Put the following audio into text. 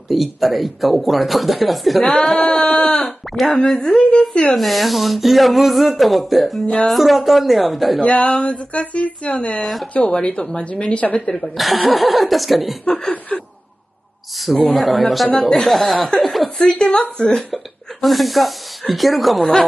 って言ったら一回怒られたことありますけどね。あー、いや、むずいですよね、本当に。いや、むずっと思って。いやそれあかんねや、みたいな。いやー、難しいですよね。今日割と真面目に喋ってる感じ。確かに。すごいお腹鳴りましたけど。お腹鳴って空いてます？お腹。いけるかもな。